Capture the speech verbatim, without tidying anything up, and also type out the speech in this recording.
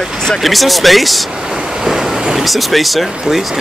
Give me some space. Give me some space, sir, please.